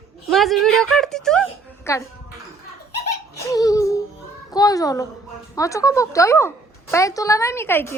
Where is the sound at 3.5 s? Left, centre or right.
Centre.